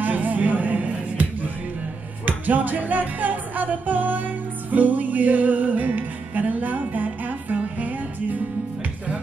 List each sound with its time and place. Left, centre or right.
0.0 s music: right